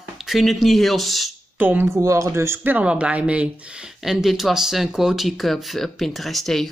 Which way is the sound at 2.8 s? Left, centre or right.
Right.